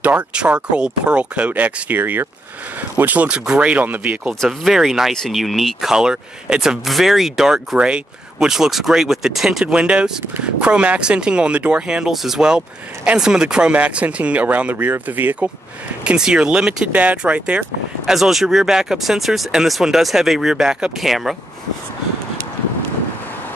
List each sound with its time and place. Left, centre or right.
0.0 s speech: centre
4.5 s speech: centre; by 15.5 s right
16.0 s speech: centre
18.1 s speech: centre